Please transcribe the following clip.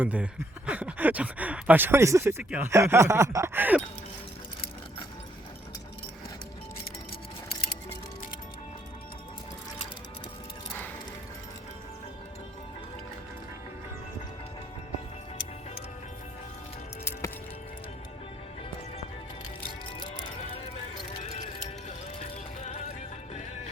근데 발전이 있어. 새끼야.